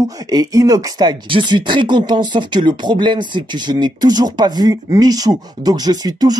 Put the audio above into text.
Et Inoxtag. Je suis très content, sauf que le problème c'est que je n'ai toujours pas vu Michou. Donc je suis toujours